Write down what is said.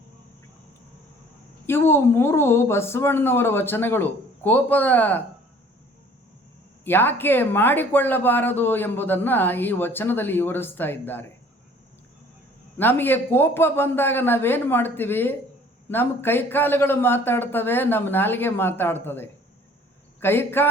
ಇವು ಮೂರು ಬಸವಣ್ಣನವರ ವಚನಗಳು. ಕೋಪದ ಯಾಕೆ ಮಾಡಿಕೊಳ್ಳಬಾರದು ಎಂಬುದನ್ನು ಈ ವಚನದಲ್ಲಿ ವಿವರಿಸ್ತಾ ಇದ್ದಾರೆ. ನಮಗೆ ಕೋಪ ಬಂದಾಗ ನಾವೇನು ಮಾಡ್ತೀವಿ? ನಮ್ಮ ಕೈಕಾಲುಗಳು ಮಾತಾಡ್ತವೆ, ನಮ್ಮ ನಾಲಿಗೆ ಮಾತಾಡ್ತದೆ. ಕೈಕಾಲು.